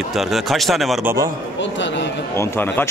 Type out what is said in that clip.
Gitti arkadaşlar. Kaç tane var baba? 10 tane abi. 10 tane. Kaç?